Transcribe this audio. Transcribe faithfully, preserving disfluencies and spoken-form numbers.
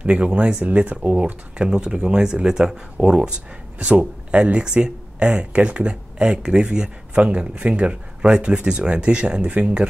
Recognize the letter or word, cannot recognize the letter or words. So alexia, acalculia, agraphia, finger, finger right to left disorientation and finger.